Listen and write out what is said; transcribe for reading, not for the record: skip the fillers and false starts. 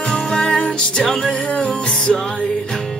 Avalanche down the hillside.